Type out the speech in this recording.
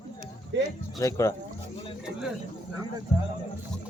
Strike ಕೊಡ.